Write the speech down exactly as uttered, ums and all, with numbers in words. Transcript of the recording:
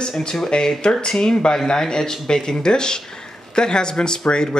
Into a thirteen by nine inch baking dish that has been sprayed with